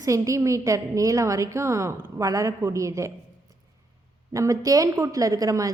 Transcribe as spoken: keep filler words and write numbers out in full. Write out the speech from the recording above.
Centimetre நீளம் வரைக்கும் வளரக்கூடியது. நம்ம தேன் கூட்டில் இருக்கிற மாதிரி.